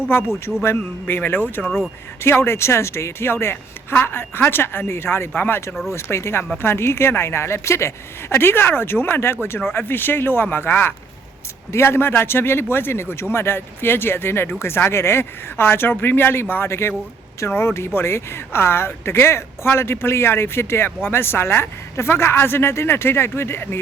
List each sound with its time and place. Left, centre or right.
0.1 s speech: left
1.6 s speech: centre
2.2 s speech: left
5.9 s speech: left